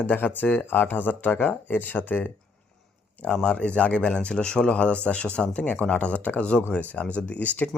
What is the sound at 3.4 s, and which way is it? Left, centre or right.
Speech, left.